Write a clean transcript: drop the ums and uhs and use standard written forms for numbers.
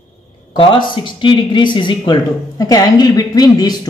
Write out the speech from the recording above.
Cos 60 degrees is equal to, okay, angle between these two.